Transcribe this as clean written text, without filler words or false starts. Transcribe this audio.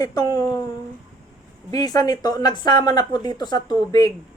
Itong bisa nito, nagsama na po dito sa tubig.